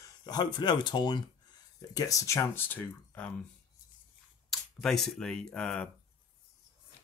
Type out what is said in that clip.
But hopefully over time it gets the chance to basically